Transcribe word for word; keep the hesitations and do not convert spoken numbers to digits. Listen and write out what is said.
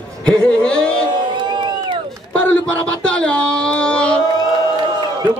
Hey, hey, hey. Barulho para a batalha!